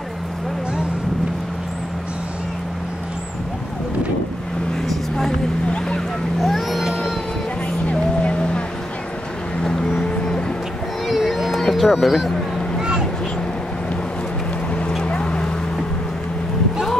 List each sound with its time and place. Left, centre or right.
4.8 s vehicle: centre
5.7 s boat: centre
6.4 s vehicle: centre
7.9 s vehicle: left
9.9 s music: centre
11.1 s a sound: centre
11.6 s speech: centre
15.0 s boat: centre